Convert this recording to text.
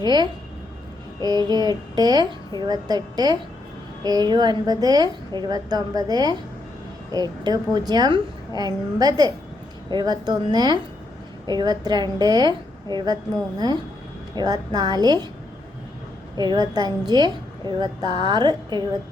7 78 78, 79 79, 80 80, 71 72 73 74 75 76.